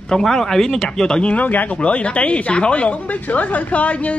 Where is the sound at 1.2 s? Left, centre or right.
Left.